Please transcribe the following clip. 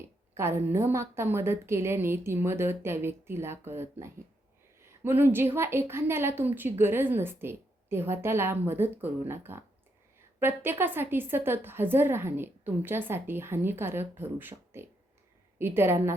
कारण न मागता मदत केल्याने ती मदत त्या व्यक्तीला कळत नाही. म्हणून जेव्हा एखाद्याला तुमची गरज नसते तेव्हा त्याला मदत करू नका. प्रत्येकासाठी सतत हजर राहणे तुमच्यासाठी हानिकारक ठरू शकते. इतरांना.